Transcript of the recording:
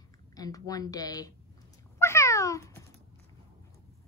And one day, wow!